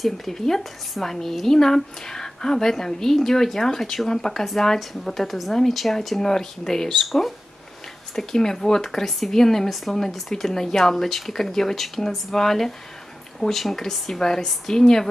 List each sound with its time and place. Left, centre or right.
0.0 s a woman's voice: centre
7.1 s a woman's voice: centre